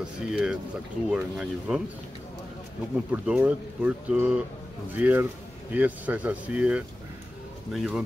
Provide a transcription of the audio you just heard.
Sasie e caktuar nga një vend nuk mund të përdoret për të nxjerrë pjesë të kësaj sasie në një vend.